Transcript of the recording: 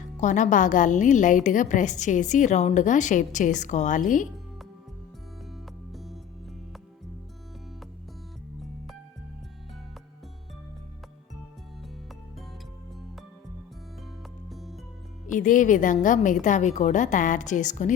కొన భాగాల్ని లైట్గా ప్రెస్ చేసి రౌండ్గా షేప్ చేసుకోవాలి. ఇదే విధంగా మిగతావి కూడా తయారు చేసుకుని.